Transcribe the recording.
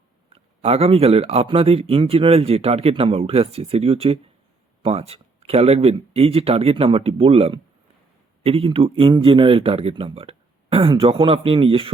আগামীকালের আপনাদের in general যে টার্গেট নাম্বার উঠে আসছে সেটি হচ্ছে 5। খেয়াল রাখবেন, এই যে টার্গেট নাম্বারটি বললাম এটি কিন্তু in general target number. যখন আপনি নিজস্ব